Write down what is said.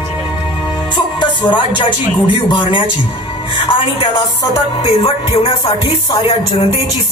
फक्त स्वराज्याची गुढी उभारण्याची आणि त्याला सतत पेलवत ठेवण्यासाठी साऱ्या जनतेची.